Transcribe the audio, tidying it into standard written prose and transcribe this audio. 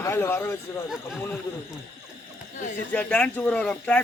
வாயில வர வச்சிடாது, கம்முன்னு இருக்குது. This is a dance program.